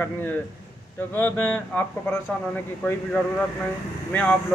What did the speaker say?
करनी है। तो वो मैं आपको परेशान होने की कोई भी ज़रूरत नहीं। मैं आप।